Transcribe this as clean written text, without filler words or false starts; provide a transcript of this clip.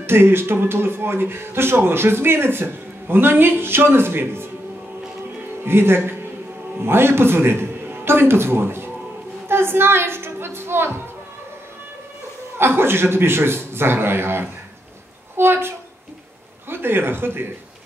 Ти ж тому телефоні, то що воно, щось зміниться? Воно нічого не зміниться. Він як має подзвонити, то він подзвонить. Та знаю, що подзвонить. А хочеш, я тобі щось заграю гарне? Хочу. Ходи, ходи.